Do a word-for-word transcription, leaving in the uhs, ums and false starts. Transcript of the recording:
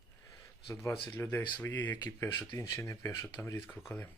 За двадцять людей свої, які пишуть, інші не пишуть, там рідко коли.